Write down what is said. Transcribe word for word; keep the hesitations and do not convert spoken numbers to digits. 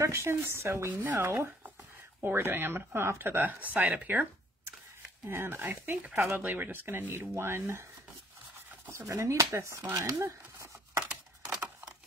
Instructions so we know what we're doing. I'm gonna put them off to the side up here. And I think probably we're just gonna need one. So we're gonna need this one.